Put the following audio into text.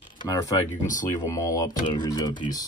Matter of fact, you can sleeve them all up, so here's the other piece.